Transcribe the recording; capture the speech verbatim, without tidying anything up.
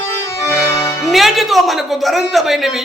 నేటితో మనకు దురంతమైనవి.